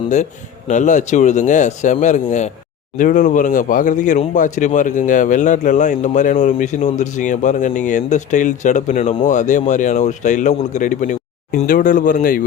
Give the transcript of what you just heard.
வந்து நல்லா அச்சு விழுதுங்க. செம்மையாக இருக்குங்க. இந்த வீடியோவில் பாருங்கள், பார்க்குறதுக்கே ரொம்ப ஆச்சரியமாக இருக்குங்க. வெளிநாட்டிலலாம் இந்த மாதிரியான ஒரு மிஷின் வந்துருச்சுங்க. பாருங்கள், நீங்கள் எந்த ஸ்டைல் ஜடை பின்னணுமோ அதே மாதிரியான ஒரு ஸ்டைலில் உங்களுக்கு ரெடி பண்ணி. இந்த வீடியோவில் பாருங்கள்.